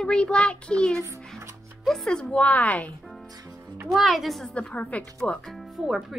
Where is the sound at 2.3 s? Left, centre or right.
Left.